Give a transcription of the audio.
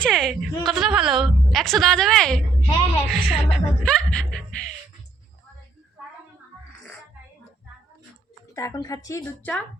কতটা ভালো? 100 দেওয়া যাবে? হ্যাঁ হ্যাঁ। তা এখন খাচ্ছি দুধ চা।